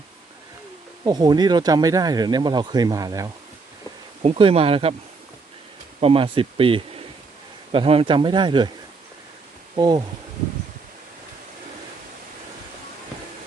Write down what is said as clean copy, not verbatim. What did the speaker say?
โอ้โห นี่เราจำไม่ได้เลยเนี่ยว่าเราเคยมาแล้ว ผมเคยมาแล้วครับ ประมาณ10 ปี แต่ทำไมมันจำไม่ได้เลย โอ้